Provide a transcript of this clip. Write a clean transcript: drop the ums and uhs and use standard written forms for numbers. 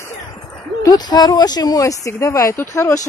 Тут хороший мостик, давай, тут хороший.